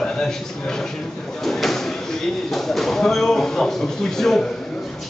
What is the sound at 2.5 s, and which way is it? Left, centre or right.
Speech, centre.